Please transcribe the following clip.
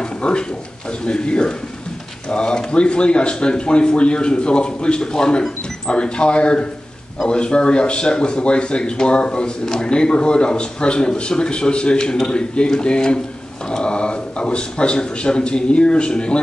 From Burstall has made here. Briefly, I spent 24 years in the Philadelphia Police Department. I retired. I was very upset with the way things were, both in my neighborhood. I was president of a civic association. Nobody gave a damn. I was president for 17 years, and the only